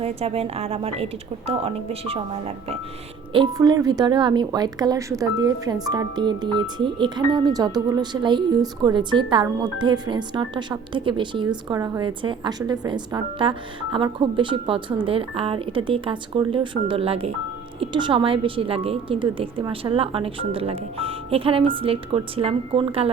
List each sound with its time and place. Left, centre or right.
0.0 s a woman's voice: right